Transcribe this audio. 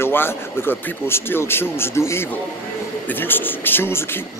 Know why? Because people still choose to do evil. If you choose to keep